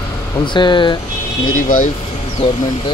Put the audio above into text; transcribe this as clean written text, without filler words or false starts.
उनसे मेरी wife government.